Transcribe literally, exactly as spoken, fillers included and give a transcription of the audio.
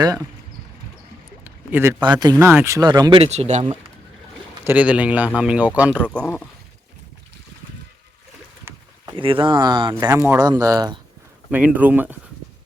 இது பார்த்தீங்கன்னா ஆக்சுவலாக ரொம்பிடுச்சு டேமு, தெரியுது இல்லைங்களா? நம்ம இங்கே உக்காண்ட்ருக்கோம். இதுதான் டேமோட அந்த மெயின் ரூமு.